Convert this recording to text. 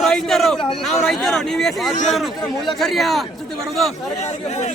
ರೈತರು, ನಾವು ರೈತರು, ನೀವು ಸರಿಯಾ ಸುದ್ದಿ ಬರುದು.